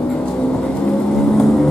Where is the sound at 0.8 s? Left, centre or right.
Centre.